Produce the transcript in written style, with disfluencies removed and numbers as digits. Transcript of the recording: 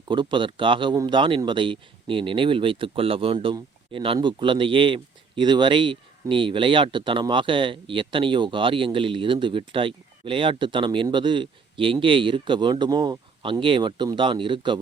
கொடுப்பதற்காகவும் தான் என்பதை நீ நினைவில் வைத்துக் கொள்ள வேண்டும். என் அன்பு குழந்தையே, இதுவரை நீ விளையாட்டுத்தனமாக எத்தனையோ காரியங்களில் இருந்து விட்டாய். விளையாட்டுத்தனம் என்பது எங்கே இருக்க வேண்டுமோ அங்கே மட்டும்தான் இருக்க.